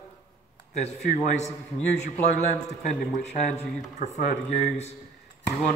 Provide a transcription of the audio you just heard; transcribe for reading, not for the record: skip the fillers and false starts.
There's a few ways that you can use your Blowlamp depending which hand you prefer to use. You want